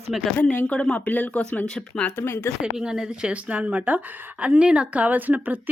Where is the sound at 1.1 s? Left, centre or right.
Left.